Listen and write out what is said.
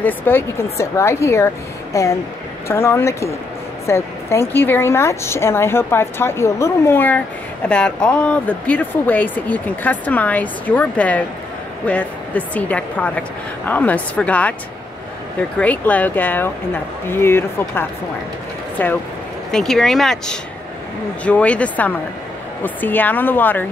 This boat, you can sit right here and turn on the key. So thank you very much, and I hope I've taught you a little more about all the beautiful ways that you can customize your boat with the SeaDek product. I almost forgot their great logo and that beautiful platform. So thank you very much. Enjoy the summer. We'll see you out on the water.